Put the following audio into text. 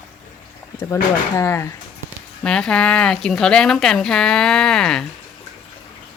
จะบ่ลวกค่ะ มาค่ะ กินข้าวแลงนำกันค่ะ